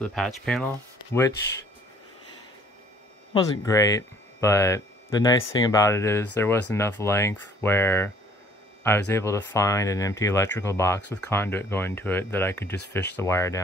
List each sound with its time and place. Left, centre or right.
0.0 s speech: centre
3.6 s speech: centre